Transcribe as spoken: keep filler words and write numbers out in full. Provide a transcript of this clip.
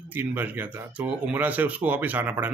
तीन बज गया था, तो उमरा से उसको वापस आना पड़ा।